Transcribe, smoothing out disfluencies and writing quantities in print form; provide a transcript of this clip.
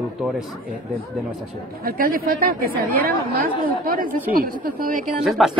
Productores de nuestra ciudad. Alcalde, falta que se adhieran más productores, esos Sí. 400 todavía quedan. Pues es bastante.